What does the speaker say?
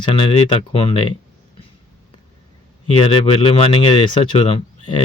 అనేది తక్కువ ఉండే. ఇక రేపు ఎర్లీ మార్నింగే చేస్తా, చూద్దాం.